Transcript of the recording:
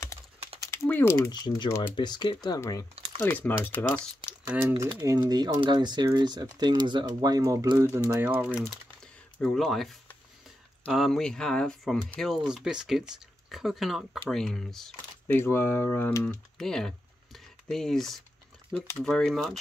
We all enjoy a biscuit, don't we? At least most of us. And in the ongoing series of things that are way more blue than they are in real life, we have from Hill's Biscuits coconut creams. These were, yeah, these look very much